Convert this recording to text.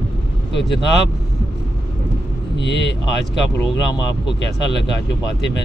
तो जनाब, ये आज का प्रोग्राम आपको कैसा लगा? जो बातें मैं